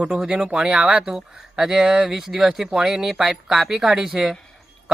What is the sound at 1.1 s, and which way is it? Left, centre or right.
Speech, centre.